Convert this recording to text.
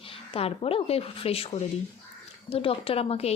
তারপরে ওকে ফ্রেশ করে দিই। তো ডক্টর আমাকে।